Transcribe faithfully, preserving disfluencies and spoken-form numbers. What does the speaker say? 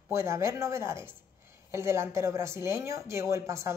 Puede haber novedades. El delantero brasileño llegó el pasado.